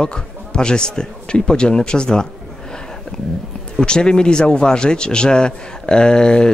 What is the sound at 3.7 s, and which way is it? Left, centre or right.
Speech, left.